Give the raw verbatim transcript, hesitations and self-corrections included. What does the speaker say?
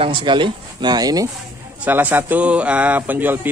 Sekali. Nah, ini salah satu uh, penjual.